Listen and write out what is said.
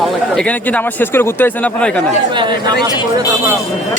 এখানে কি নামাজ শেষ করে ঘুরতে এসেছেন আপনারা এখানে?